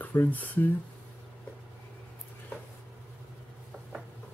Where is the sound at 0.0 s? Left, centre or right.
Left.